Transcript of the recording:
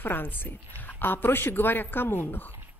Франции, а, проще говоря, коммунах.